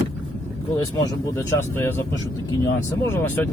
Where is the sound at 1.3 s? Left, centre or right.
Centre.